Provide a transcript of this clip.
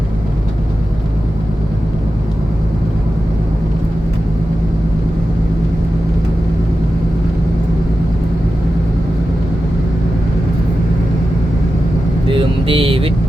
ดื่มดีวิต